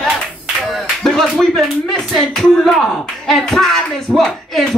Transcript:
Because we've been missing too long. And time is what? Is